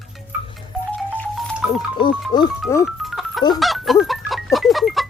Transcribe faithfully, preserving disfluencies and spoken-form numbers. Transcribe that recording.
Oh, oh, oh, oh, oh, oh.